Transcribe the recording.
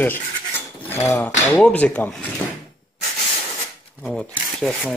Лобзиком. Вот, сейчас мы